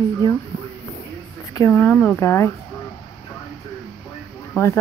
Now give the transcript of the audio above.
What are you doing? What's going on, little guy? Well, I thought.